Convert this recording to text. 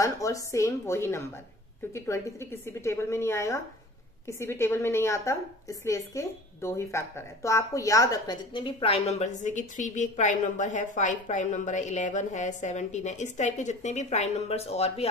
1 और सेम वही नंबर, क्योंकि 23 किसी भी टेबल में नहीं आएगा, किसी भी टेबल में नहीं आता, इसलिए इसके दो ही फैक्टर है। तो आपको याद रखना जितने भी प्राइम नंबर, जैसे कि 3 भी एक प्राइम नंबर है, 5 प्राइम नंबर है, 11 है, 17 है, इस टाइप के जितने भी प्राइम नंबर्स और भी।